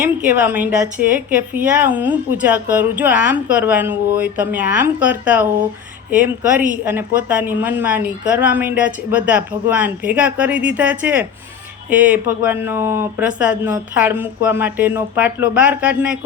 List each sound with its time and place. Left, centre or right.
0.0 s a woman's voice: centre